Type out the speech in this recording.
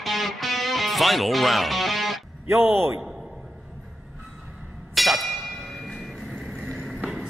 Final round. よーいスタート。